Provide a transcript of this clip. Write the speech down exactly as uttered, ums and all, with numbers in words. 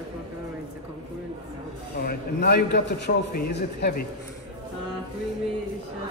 For her, it's a concours. So All right, and now you got the trophy. Is it heavy? Uh, Filmi.